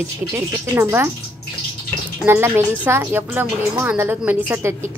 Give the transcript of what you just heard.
வச்சுக்கிட்டு நம்ம நல்லா மெலிசாக எவ்வளோ முடியுமோ அந்தளவுக்கு மெலிசாக தட்டி.